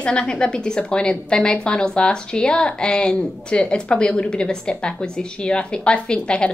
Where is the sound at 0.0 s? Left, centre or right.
Centre.